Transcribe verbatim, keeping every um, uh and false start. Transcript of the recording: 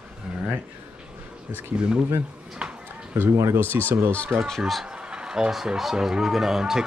All right, let's keep it moving because we want to go see some of those structures also. So we're gonna um, take